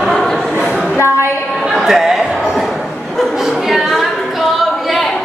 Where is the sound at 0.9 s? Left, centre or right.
Left.